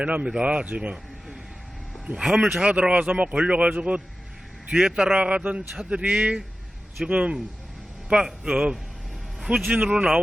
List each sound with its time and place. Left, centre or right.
0.0 s speech: right
2.2 s a man's voice: centre
2.6 s speech: right
3.1 s speech: right
3.3 s speech: right
4.8 s a man's voice: centre
5.1 s speech: right
9.5 s speech: right
9.8 s speech: centre